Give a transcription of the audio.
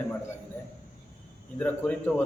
ಮಾಡಲಾಗಿದೆ. ಇದರ ಕುರಿತು.